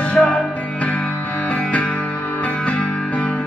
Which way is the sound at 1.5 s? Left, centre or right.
Centre.